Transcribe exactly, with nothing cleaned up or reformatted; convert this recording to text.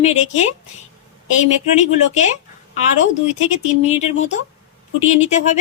রেখে এই মেকরনিগুলোকে আরও দুই থেকে তিন মিনিটের মতো ফুটিয়ে নিতে হবে।